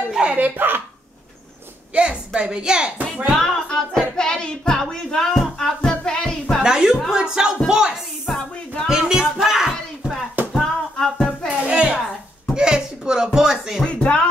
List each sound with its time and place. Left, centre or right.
0.1 s a sound: centre
0.4 s speech: right
2.0 s speech: centre
3.3 s speech: centre
5.8 s music: centre
6.6 s a woman's voice: centre
8.3 s speech: centre
8.8 s speech: centre
9.2 s music: centre
10.5 s music: centre
11.4 s music: right
12.5 s a sound: centre
13.8 s speech: left